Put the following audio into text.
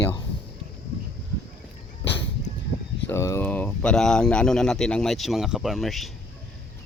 So parang naano na natin ang mites, mga ka-farmers.